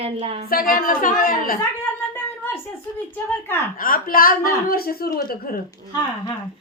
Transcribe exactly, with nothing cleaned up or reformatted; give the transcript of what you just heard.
सगळ्यांना सगळ्यांना. सगळ्यांना नवीन वर्ष शुभेच्छा बर का. आपलं आज नवीन वर्ष सुरू होतं खरं. हा हा.